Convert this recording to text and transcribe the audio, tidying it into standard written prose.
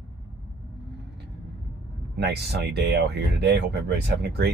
Nice sunny day out here today. Hope everybody's having a great